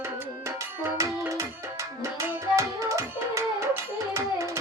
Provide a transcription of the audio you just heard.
তুমি ধীরে যাইও ফিরে ফিরে।